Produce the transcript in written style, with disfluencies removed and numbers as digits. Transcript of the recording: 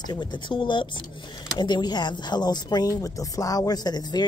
With the tulips. And then we have Hello Spring with the flowers that is very